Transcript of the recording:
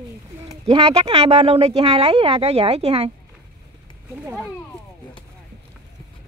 Chị hai cắt hai bên luôn đi, chị hai lấy ra cho dễ chị hai.